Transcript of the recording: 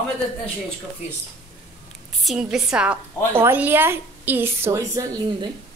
Olha o meu detergente que eu fiz. Sim, pessoal. Olha isso. Coisa linda, hein?